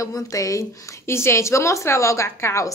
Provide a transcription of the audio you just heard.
Eu montei. E, gente, vou mostrar logo a calça.